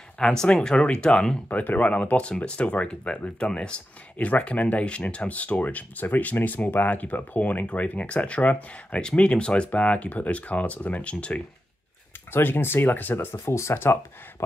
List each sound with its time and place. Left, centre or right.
0.2 s speech: centre
0.7 s speech: left
1.5 s speech: left
4.2 s speech: left
12.3 s speech: left